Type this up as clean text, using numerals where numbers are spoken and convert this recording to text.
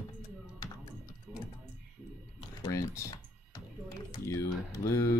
Print you lose.